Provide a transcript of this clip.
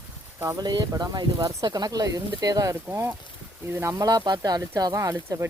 கவலையே படாமல் இது வருஷ கணக்கில் இருந்துகிட்டே தான் இருக்கும். இது நம்மளாக பார்த்து அழிச்சாதான் அழிச்சபடி.